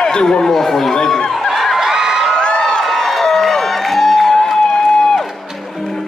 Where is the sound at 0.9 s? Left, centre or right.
Centre.